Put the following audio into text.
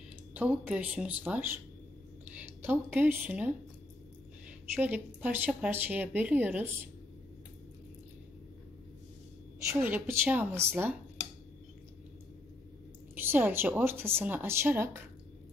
Tavuk göğsümüz var. Tavuk göğsünü şöyle parça parçaya bölüyoruz. Şöyle bıçağımızla güzelce ortasını açarak.